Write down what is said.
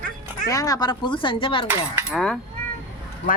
தேங்காய் பாறை புது செஞ்ச பாருங்க. ஆ.